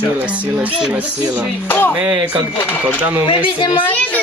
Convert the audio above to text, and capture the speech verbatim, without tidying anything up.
Сила, сила, сила, сила. Мы, как, когда мы вместе.